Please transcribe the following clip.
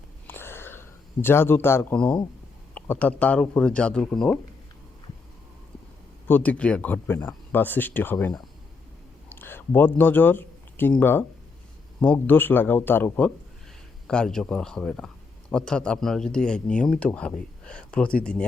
জাদু তার কোনো, অর্থাৎ তার উপরে জাদুর কোনো প্রতিক্রিয়া ঘটবে না বা সৃষ্টি হবে না। বদনজর কিংবা মুখদোষ লাগাও তার উপর কার্যকর হবে না। অর্থাৎ আপনারা যদি এই নিয়মিতভাবে প্রতিদিন।